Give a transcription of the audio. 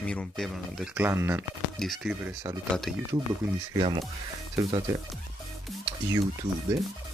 Mi rompevano del clan di scrivere salutate YouTube, quindi scriviamo salutate YouTube.